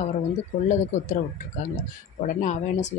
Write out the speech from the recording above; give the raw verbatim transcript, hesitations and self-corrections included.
அவரை வந்து கொல்லதுக்கு உத்தரவிட்ருக்காங்க. உடனே அவன் என்ன சொல்லி.